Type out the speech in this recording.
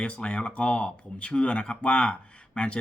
สแล้วแล้วก็ผมเชื่อนะครับว่าแมนเช